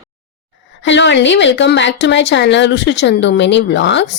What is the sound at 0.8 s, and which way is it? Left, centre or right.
Speech, left.